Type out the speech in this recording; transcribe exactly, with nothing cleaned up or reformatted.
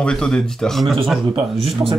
Veto d'éditeur. Non, mais de toute façon, je veux pas. Juste pour cette.